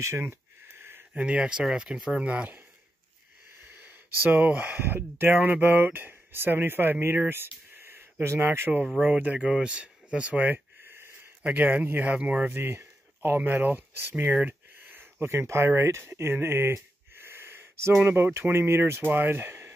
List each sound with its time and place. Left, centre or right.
0.0 s a sound: right
1.1 s speech: centre
3.7 s speech: right
9.0 s speech: centre
12.5 s speech: right